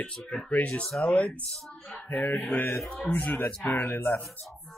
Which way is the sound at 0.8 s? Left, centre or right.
Centre.